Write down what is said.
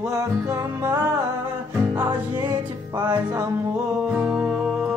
Cama, a gente faz amor.